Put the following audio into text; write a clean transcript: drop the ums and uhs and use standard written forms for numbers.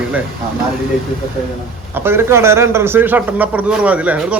അല്ലേ? ആ, 4 light set ചെയ്യണം. അപ്പൊ ഇതിന് കടയുടെ എൻട്രൻസ് ഷട്ടറിന്റെ അപ്പുറത്ത് തുറന്നാൽ മതി അല്ലേ? അങ്ങനെ.